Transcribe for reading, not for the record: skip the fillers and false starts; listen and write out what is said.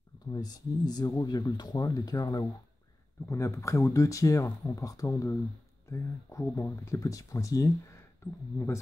Quand on a ici 0,3 l'écart là-haut. Donc on est à peu près aux deux tiers en partant de la courbe avec les petits pointillés. Donc on va se